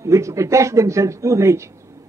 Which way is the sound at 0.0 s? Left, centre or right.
Right.